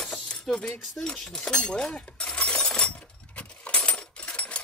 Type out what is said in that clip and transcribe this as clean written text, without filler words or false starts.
Stubby extension somewhere.